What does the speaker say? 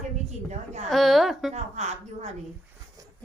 จะมีกินแล้วยา เออ เราขาดอยู่หั่นนี่